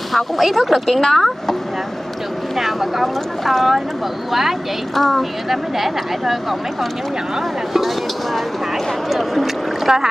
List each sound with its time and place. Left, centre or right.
0.1 s speech: centre
0.8 s speech: centre
2.5 s speech: centre
4.9 s speech: centre
5.5 s speech: centre
7.3 s speech: centre
9.1 s speech: centre
9.9 s speech: centre